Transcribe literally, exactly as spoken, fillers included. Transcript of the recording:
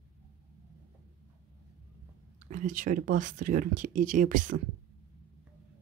Evet, şöyle bastırıyorum ki iyice yapışsın.